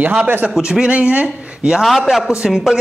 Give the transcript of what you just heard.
यहाँ पे ऐसा कुछ भी नहीं है। यहाँ पे आपको सिंपल।